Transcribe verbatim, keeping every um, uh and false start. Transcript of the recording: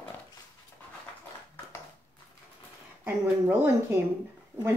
And when Roland came, when